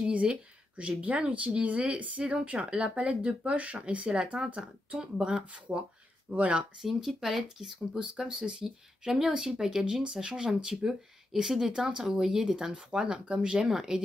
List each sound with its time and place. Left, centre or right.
0.0 s speech: right
5.7 s speech: right
6.3 s speech: right
6.8 s speech: centre; by 8.6 s right
9.0 s speech: centre
12.5 s speech: right
13.7 s speech: centre